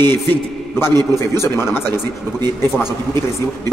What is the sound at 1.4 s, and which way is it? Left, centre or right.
Speech, left.